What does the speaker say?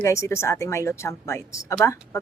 Guys, dito sa ating Milo Champ Bites. Aba, pag